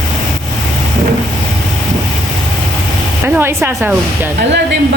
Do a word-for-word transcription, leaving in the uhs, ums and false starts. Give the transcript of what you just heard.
Ano ka isasahog dyan? Ala, din.